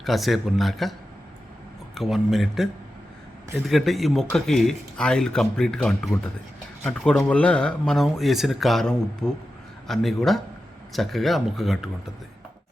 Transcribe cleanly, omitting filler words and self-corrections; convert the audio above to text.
కాసేపు ఉన్నాక ఒక 1 మినిట్, ఎందుకంటే ఈ ముక్కకి ఆయిల్ కంప్లీట్గా అంటుకుంటుంది. అంటుకోవడం వల్ల మనం వేసిన కారం, ఉప్పు అన్నీ కూడా చక్కగా ఆ ముక్కకు అంటుకుంటుంది.